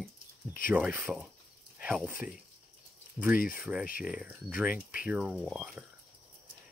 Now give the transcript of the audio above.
Joyful, healthy, breathe fresh air, drink pure water.